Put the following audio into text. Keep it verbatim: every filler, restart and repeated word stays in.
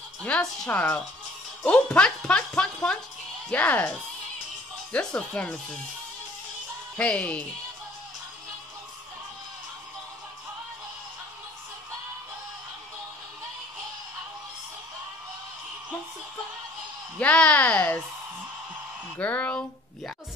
Yes, child. Oh, punch, punch, punch, punch. Yes. This performance is... Hey. Yes. Girl. Yeah.